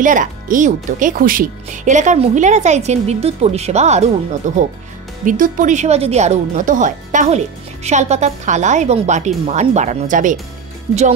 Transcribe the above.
মহিলারা এই উদ্যোগে খুশি। এলাকার মহিলারা চাইছেন বিদ্যুৎ পরিষেবা আরও উন্নত হোক। বিদ্যুৎ পরিষেবা যদি আরও উন্নত হয় তাহলে শালপাতার থালা এবং বাটির মান বাড়ানো যাবে।